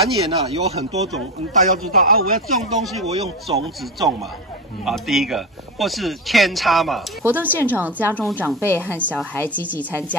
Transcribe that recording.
繁衍啊，有很多种，大家知道啊，我要种东西，我用种子种嘛，啊，第一个，或是扦插嘛。活动现场，家中长辈和小孩积极参加。